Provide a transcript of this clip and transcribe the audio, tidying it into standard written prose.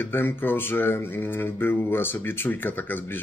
Demko, że była sobie czujka taka zbliżona.